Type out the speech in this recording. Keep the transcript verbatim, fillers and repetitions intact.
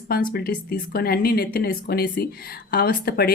Responsibilities తీసుకొని అన్నీ నెత్తినేసుకొనేసి అవస్థపడే.